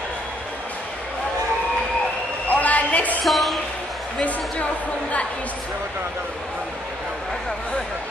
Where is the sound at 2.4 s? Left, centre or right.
Left.